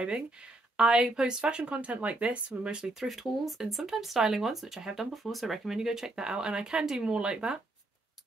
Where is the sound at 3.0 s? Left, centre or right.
Centre.